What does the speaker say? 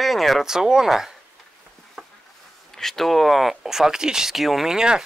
Рациона, что фактически у меня